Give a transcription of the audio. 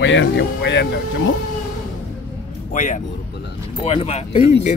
Wayan, yung wayan daw. Mo? Wayan. Puro pala ano. O ano ba? Ay,